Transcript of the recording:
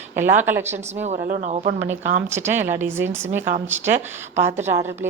எல்லா கலெக்ஷன்ஸுமே ஓரளவு நான் ஓப்பன் பண்ணி காமிச்சிட்டேன். எல்லா டிசைன்ஸுமே காமிச்சிட்டேன். பார்த்துட்டு ஆர்டர்.